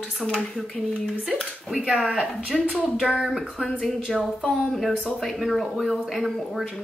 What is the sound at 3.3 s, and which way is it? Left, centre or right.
A woman's voice, centre.